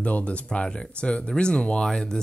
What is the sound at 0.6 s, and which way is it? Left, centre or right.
Speech, centre.